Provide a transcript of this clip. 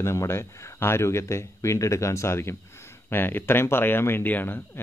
നമ്മുടെ ആരോഗ്യത്തെ വീണ്ടെടുക്കാൻ സാധിക്കും. ഇത്രയും പറയാൻ വേണ്ടിയാണ്.